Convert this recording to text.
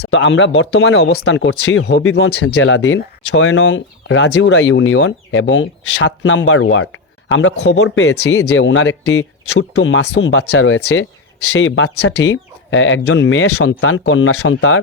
তো আমরা বর্তমানে অবস্থান করছি হবিগঞ্জ জেলাধীন ৬ নং রাজিউড়া ইউনিয়ন এবং ৭ নাম্বার ওয়ার্ড। আমরা খবর পেয়েছি যে ওনার একটি ছোট্ট মাসুম বাচ্চা রয়েছে। সেই বাচ্চাটি একজন মেয়ে সন্তান, কন্যা সন্তান।